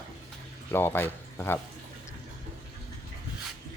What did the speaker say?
รอไปนะครับ